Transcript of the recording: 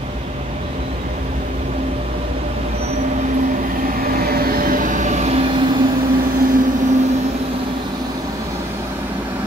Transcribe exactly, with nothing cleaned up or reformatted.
(no speech)